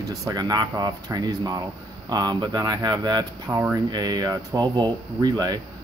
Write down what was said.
Just like a knockoff Chinese model. But then I have that powering a 12-volt relay.